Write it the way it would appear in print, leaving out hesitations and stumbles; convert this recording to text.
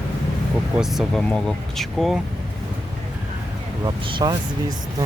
Кокосове молочко, лапша, звісно.